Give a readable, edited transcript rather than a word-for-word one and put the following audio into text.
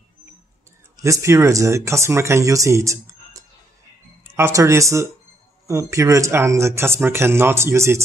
This period, the customer can use it. After this period, and the customer cannot use it.